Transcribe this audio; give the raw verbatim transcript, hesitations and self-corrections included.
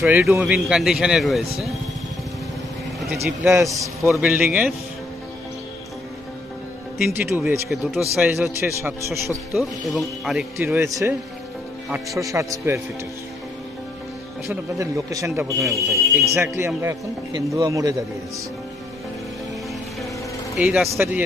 Ready to move in কন্ডিশনে রয়েছে। এটি G plus four বিল্ডিংয়ের তিনটি টু বিএইচকে, দুটো সাইজ হচ্ছে সাতশো সত্তর এবং আরেকটি রয়েছে আটশো ষাট স্কোয়ার ফিটের। আসুন আপনাদের লোকেশনটা প্রথমে বোঝাই। এক্স্যাক্টলি আমরা এখন কেন্দুয়া মোড়ে দাঁড়িয়ে আছি। এই রাস্তাটি।